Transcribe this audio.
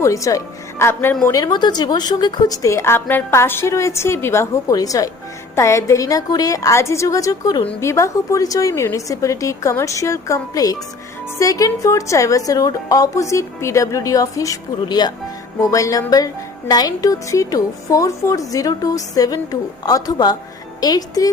পরিচয়। আপনার মনের মতো জীবনসঙ্গী খুঁজতে আপনার পাশে রয়েছে বিবাহ পরিচয়। তাই আর দেরি না করে আজই যোগাযোগ করুন বিবাহ পরিচয়, Municipality Commercial Complex, second floor, Chaibasa Road, opposite PWD office, Purulia. Mobile number 9232440272 অথবা 83।